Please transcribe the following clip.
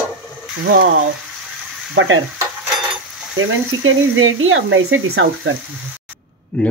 वाह, butter. Lemon chicken is ready. अब मैं इसे डिश आउट करती हूँ।